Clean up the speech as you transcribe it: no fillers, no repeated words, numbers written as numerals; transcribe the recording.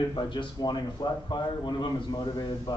By just wanting a flat prior. One of them is motivated by